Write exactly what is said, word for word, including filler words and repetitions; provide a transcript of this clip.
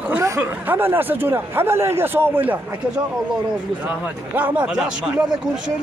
Ko'rib, hamma narsa jo'nab. Hammalaringga sog' bo'linglar. Akajon, Alloh rozi bo'lsin. Rahmat. Rahmat. Yaxshi kunlarda ko'rishaylik.